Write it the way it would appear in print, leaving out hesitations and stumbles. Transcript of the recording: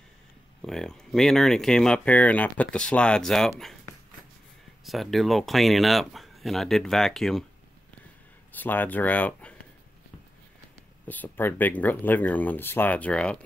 Well, me and Ernie came up here and I put the slides out. So I do a little cleaning up, and I did vacuum. Slides are out. This is a pretty big living room when the slides are out.